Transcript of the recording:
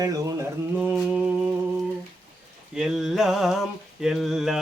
ഉണർന്നു. എല്ലാം.